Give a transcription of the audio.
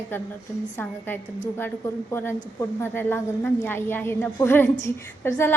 करणार तुम्ही सांगा, काय तर जुगाड करून पोरांचं पोट भरायला लागेल ना, मी आई आहे ना पोरांची. तर चला.